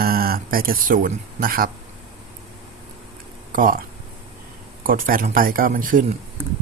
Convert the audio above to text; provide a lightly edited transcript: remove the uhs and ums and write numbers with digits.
870 นะครับ ก็ กดแฟลชลงไปก็มันขึ้น